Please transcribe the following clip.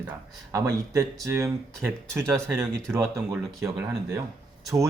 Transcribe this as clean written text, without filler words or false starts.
아마 이때쯤 갭 투자 세력이 들어왔던 걸로 기억을 하는데요. 좋은